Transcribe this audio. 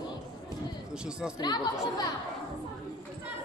Ze 16 jest bardzo szybko.